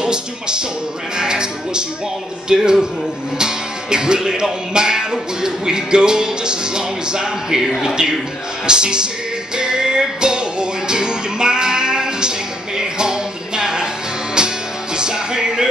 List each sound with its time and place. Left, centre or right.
0.0 s speech: centre
9.6 s music: centre
15.0 s music: centre